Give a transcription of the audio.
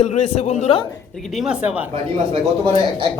রয়েছে বন্ধুরা, এর কি ডিম আছে আবার? ভাই ডিম আছে ভাই, গতবারে এক।